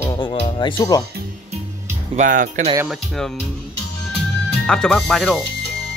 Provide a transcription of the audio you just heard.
Đánh súp rồi. Và cái này em áp cho bác 3 chế độ.